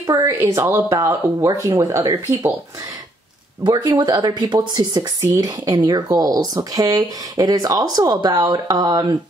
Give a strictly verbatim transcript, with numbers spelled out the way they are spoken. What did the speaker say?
Is all about working with other people. Working with other people to succeed in your goals, okay? It is also about um,